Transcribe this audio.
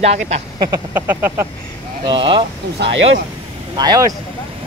Jacket ah. Oo. Ayos. Ayos.